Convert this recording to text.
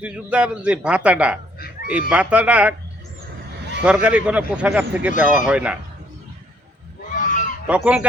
মুক্তিযোদ্ধার যে ভাতাটা, এই ভাতাটা সরকারি কোনো কোষাগার থেকে দেওয়া হয় না। তখনকার।